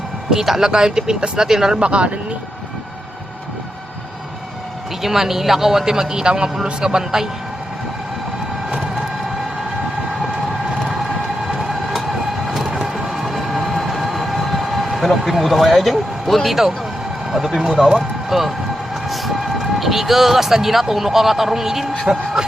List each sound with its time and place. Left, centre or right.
0.3 s speech: centre
1.8 s speech: right
5.0 s speech: centre
11.4 s vehicle: centre
12.9 s train: centre
17.3 s speech: centre